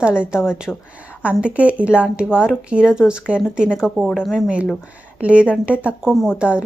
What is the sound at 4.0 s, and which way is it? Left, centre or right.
Speech, centre.